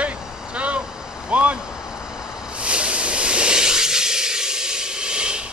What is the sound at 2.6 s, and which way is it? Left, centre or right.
Hiss, right.